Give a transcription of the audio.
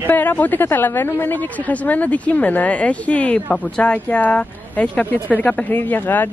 Πέρα από ό,τι καταλαβαίνουμε είναι και ξεχασμένα αντικείμενα. Έχει παπουτσάκια, έχει κάποια έτσι παιδικά παιχνίδια, γάντια.